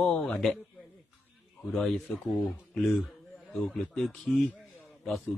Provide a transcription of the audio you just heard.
းဂၤဒဲး, ဃုာ်ဒီးယသုးခိၣ်ကျၢၢ်, သုးခိၣ်ကျၢၢ်တၢခံ, ဒီးသုး